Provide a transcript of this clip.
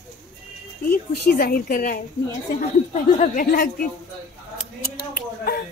ये खुशी जाहिर कर रहा है अपनी ऐसे हाथ फैला फैला के।